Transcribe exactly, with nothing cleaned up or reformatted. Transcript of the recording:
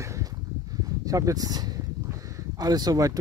Ich habe jetzt alles soweit.